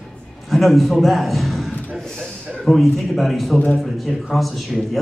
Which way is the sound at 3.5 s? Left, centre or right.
Left.